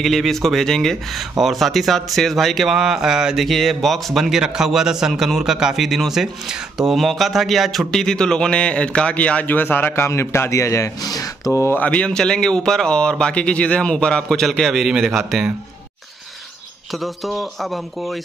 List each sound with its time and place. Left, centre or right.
0.0 s speech: centre
3.4 s speech: centre
7.9 s a man's voice: centre
9.5 s a man's voice: left
10.0 s speech: left
11.7 s a man's voice: left
12.1 s speech: centre
14.4 s speech: centre
16.9 s speech: centre